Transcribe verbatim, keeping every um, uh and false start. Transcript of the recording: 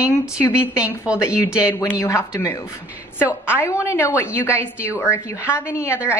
To be thankful that you did when you have to move. So I wanna know what you guys do, or if you have any other